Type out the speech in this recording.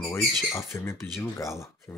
Noite, a fêmea pedindo gala.